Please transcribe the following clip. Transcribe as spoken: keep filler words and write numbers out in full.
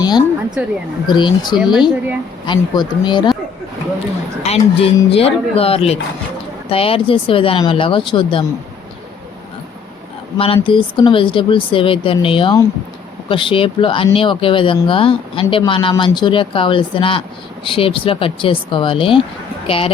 Onion, green chilli and కొత్తిమీర and ginger garlic. తయారు చేసే విధానం ఎలాగో చూద్దాము. మనం తీసుకున్న వెజిటేబుల్స్ ఏవైతే ఉన్నాయో ఒక షేప్లో అన్నీ ఒకే విధంగా, అంటే మన మంచూరియా కావలసిన షేప్స్లో కట్ చేసుకోవాలి. క్యారెట్.